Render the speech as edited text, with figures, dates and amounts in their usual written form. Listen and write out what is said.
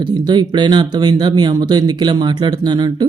దీంతో ఇప్పుడైనా అర్థమైందా మీ అమ్మతో ఎందుకు ఇలా మాట్లాడుతున్నానంటూ.